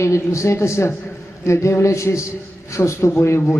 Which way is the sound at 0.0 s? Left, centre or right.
Left.